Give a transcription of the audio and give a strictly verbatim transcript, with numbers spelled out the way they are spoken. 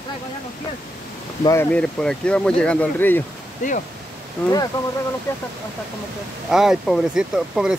Traigo allá los pies. Vaya, mire, por aquí vamos llegando al río. Tío, ¿Mm? Mira cómo traigo los pies hasta, hasta como que... Ay, pobrecito, pobrecito.